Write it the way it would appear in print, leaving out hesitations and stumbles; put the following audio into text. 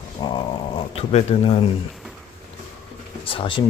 Two bed는 40.